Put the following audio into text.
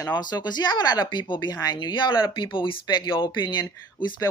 Also, because you have a lot of people behind you. You have a lot of people respect your opinion, respect.